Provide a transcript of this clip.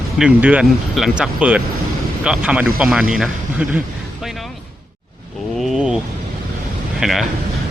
1 เดือนหลังจากเปิด ก็พามาดูประมาณนี้นะ เฮ้ยน้อง โอ้ เห็นไหม